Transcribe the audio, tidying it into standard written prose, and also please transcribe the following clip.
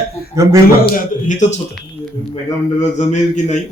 गंभीर. हेच होतं, महिला मंडळाला जमेल की नाही.